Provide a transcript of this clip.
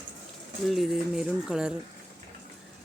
Full இது maroon colour.